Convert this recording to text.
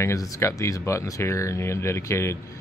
Is it's got these buttons here and you dedicated.